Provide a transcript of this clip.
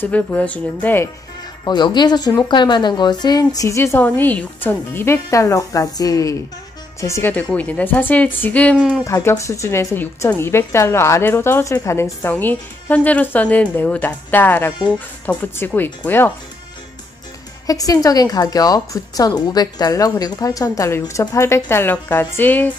모습을 보여주는데 여기에서 주목할 만한 것은 지지선이 6,200달러까지 제시가 되고 있는데 사실 지금 가격 수준에서 6,200달러 아래로 떨어질 가능성이 현재로서는 매우 낮다라고 덧붙이고 있고요. 핵심적인 가격 9,500달러 그리고 8,000달러, 6,800달러까지.